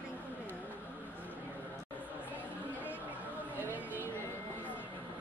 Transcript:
Evet, değil.